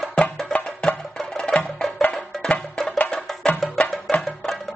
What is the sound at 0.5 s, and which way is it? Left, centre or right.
Music, centre.